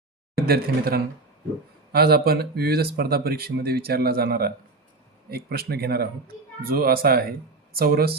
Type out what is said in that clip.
विद्यार्थी मित्रांनो, आज आपण विविध स्पर्धा परीक्षेमध्ये विचारला जाणारा एक प्रश्न घेणार आहोत, जो असा आहे: चौरस.